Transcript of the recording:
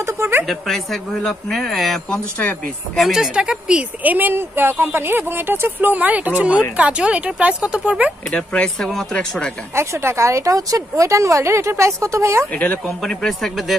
কত পড়বে? এটা প্রাইস থাকবে হলো আপনার 50 টাকা পিস। 50 টাকা পিস, এমএন কোম্পানির। এবং এটা হচ্ছে ফ্লোরমার, এটা হচ্ছে নুড কাজল, এটার প্রাইস কত পড়বে? এটার প্রাইস থাকবে মাত্র 100 টাকা। 100 টাকা। আর এটা হচ্ছে ওয়েট এন্ড ওয়াইল্ডের, এটার প্রাইস কত ভাইয়া? এটা হলো কোম্পানি প্রাইস থাকবে।